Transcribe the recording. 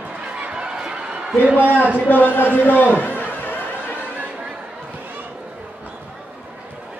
कृपया छिटोभन्दा छिटो।